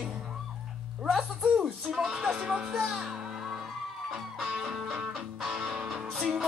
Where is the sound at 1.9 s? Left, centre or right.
Centre.